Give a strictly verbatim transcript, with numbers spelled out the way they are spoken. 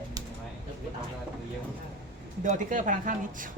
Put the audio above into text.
Draw trigger พลังข้างนี้